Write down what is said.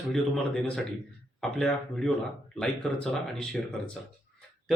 Video तुम्हाला देण्यासाठी आपल्या व्हिडिओला लाईक करत चला आणि शेअर करत चला.